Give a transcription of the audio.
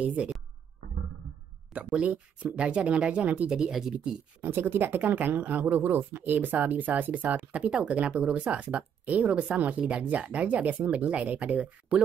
Beza. Tak boleh darjah dengan darjah nanti jadi LGBT. Dan cikgu tidak tekankan huruf-huruf A besar, B besar, C besar. Tapi tahu ke kenapa huruf besar? Sebab A huruf besar mewakili darjah. Darjah biasanya bernilai daripada 10.